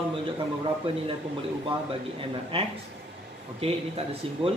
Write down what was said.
Menunjukkan beberapa nilai pemboleh ubah bagi M dan X. Okey, ini tak ada simbol.